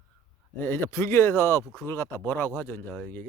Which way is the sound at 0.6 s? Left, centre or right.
Left.